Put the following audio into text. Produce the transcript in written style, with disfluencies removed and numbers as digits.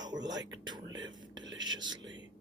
Like to live deliciously.